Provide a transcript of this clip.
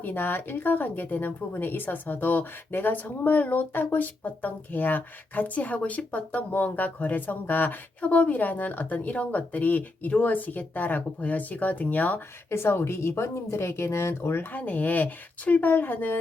이나 일과 관계되는 부분에 있어서도 내가 정말로 따고 싶었던 계약, 같이 하고 싶었던 무언가 거래성과 협업이라는 어떤 이런 것들이 이루어지겠다라고 보여지거든요. 그래서 우리 2번님들에게는 올 한 해에 출발하는